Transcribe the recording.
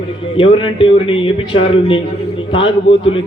ఎవరినంటే ఎవరిని, వ్యభిచారుల్ని, తాగుబోతుల్ని.